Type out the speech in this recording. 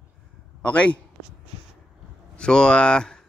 Okay. So,